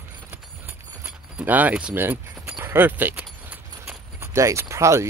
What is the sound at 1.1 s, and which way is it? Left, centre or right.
Keys jangling, centre.